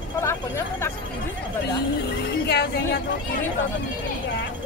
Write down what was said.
Kalau abangnya mau tak gurih apa ya? Enggak, saya tuh gurih banget mungkin ya.